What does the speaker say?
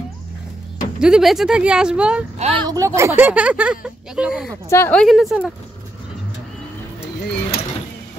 যদি বেঁচে থাকি আসবো। ওগুলো কোন কথা? এগুলো কোন কথা? ওইখানে চলো।